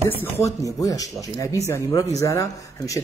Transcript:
دەستی خۆت نییە، بۆیە شڵەژی نابیزانی. مرۆڤی زانا هەمیشە.